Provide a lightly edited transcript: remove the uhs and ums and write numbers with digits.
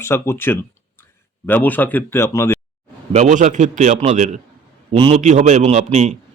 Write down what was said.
ব্যবসা করছেন, ব্যবসা ক্ষেত্রে আপনাদের উন্নতি হবে এবং আপনি।